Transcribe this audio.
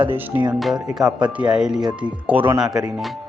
દેશની અંદર એક આપત્તિ આવેલી હતી કોરોના કરીને.